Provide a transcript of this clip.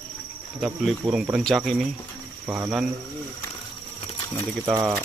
Kita beli burung perenjak ini bahanan, nanti kita